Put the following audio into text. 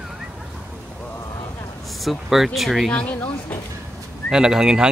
Super tree. Na naghangin-hangin.